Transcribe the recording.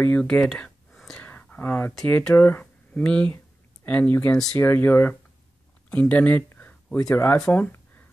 You get TheatreMe, and you can share your internet with your iPhone.